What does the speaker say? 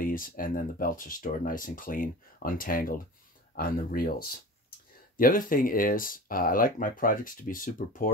And then the belts are stored nice and clean, untangled on the reels. The other thing is, I like my projects to be super portable.